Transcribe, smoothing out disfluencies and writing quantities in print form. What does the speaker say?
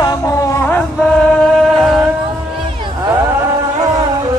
Muhammad.